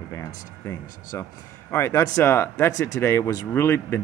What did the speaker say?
Advanced things. So, all right, that's it today. It was really been